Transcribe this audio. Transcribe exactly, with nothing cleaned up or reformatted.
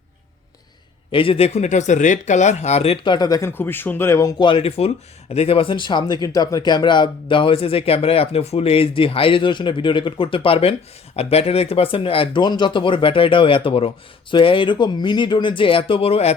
এই যে দেখুন, এটা হচ্ছে রেড কালার, আর রেড কালারটা দেখেন খুবই সুন্দর এবং কোয়ালিটিফুল। দেখতে পাচ্ছেন সামনে কিন্তু আপনার ক্যামেরা দেওয়া হয়েছে, যে ক্যামেরায় আপনি full HD high রেজলিউশনে video record করতে পারবেন। আর ব্যাটারি দেখতে পাচ্ছেন, ড্রোন যত বড় ব্যাটারিটাও এত বড়। সো এইরকম মিনি ড্রোনের যে এত বড়।